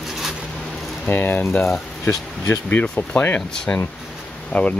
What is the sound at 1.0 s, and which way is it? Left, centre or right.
Speech, left.